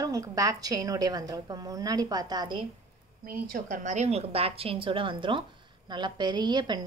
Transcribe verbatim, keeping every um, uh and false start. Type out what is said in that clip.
உங்களுக்கு பேக் செயினோடே வந்துடும். இப்போ முன்னாடி பார்த்தா அதே மினி சோக்கர் மாதிரி உங்களுக்கு பேக் செயின்ஸோடு வந்துடும். நல்லா பெரிய பெண்டன்ட்.